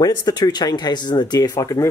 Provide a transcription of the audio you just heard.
When it's the two chain cases and the diff, I could move